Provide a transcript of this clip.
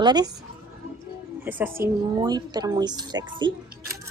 Es así muy, pero muy sexy.